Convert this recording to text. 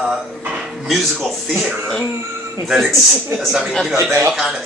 musical theater that exists. I mean, you know, they kind of.